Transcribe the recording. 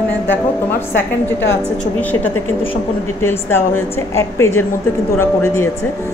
দেখো তোমার সেকেন্ড যেটা আছে ছবি, সেটাতে কিন্তু সম্পূর্ণ ডিটেলস দেওয়া হয়েছে, এক পেজের মধ্যে কিন্তু ওরা করে দিয়েছে।